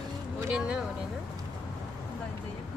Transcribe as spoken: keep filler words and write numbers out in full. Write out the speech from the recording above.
우리는 우리는? 나 이제.